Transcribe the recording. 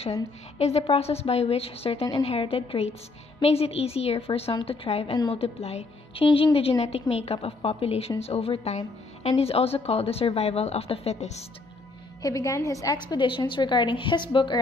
Is the process by which certain inherited traits makes it easier for some to thrive and multiply, changing the genetic makeup of populations over time, and is also called the survival of the fittest. He began his expeditions regarding his book.